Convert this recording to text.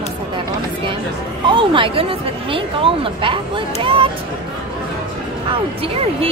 Almost had that bonus game. Oh my goodness, with Hank all in the back like that? How dare he?